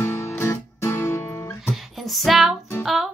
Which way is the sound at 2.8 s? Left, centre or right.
Left.